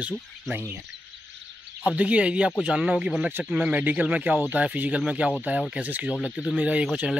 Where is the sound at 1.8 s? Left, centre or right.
Centre.